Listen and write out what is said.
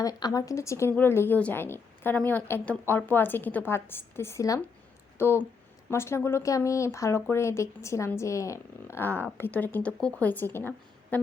আমার কিন্তু চিকেনগুলো লেগেও যায়নি, কারণ আমি একদম অল্প আছে কিন্তু ভাজতেছিলাম। তো মশলাগুলোকে আমি ভালো করে দেখছিলাম যে ভিতরে কিন্তু কুক হয়েছে কিনা।